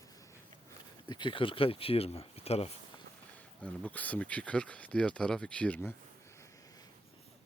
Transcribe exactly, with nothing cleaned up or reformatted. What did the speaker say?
iki kırka iki yirmi bir taraf. Yani bu kısım iki kırk, diğer taraf iki yirmi.